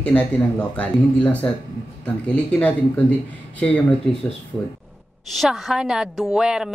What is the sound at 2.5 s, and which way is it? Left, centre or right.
Speech, left.